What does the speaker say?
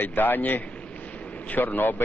Майдані, Чорнобиль.